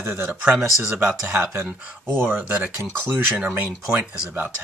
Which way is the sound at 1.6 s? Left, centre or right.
Right.